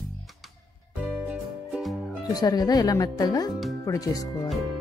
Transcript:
చూసారు కదా, ఇలా మెత్తగా పొడి చేసుకోవాలి.